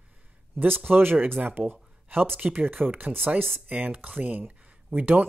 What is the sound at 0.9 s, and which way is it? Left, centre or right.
Speech, right.